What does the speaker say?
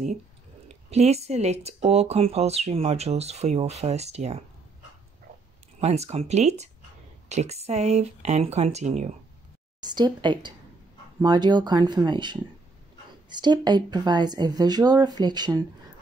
Please select all compulsory modules for your first year. Once complete, click Save and Continue. Step 8. Module Confirmation. Step 8 provides a visual reflection